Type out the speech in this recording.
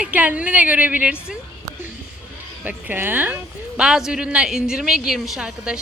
Kendini de görebilirsin. Bakın. Bazı ürünler indirime girmiş arkadaşlar.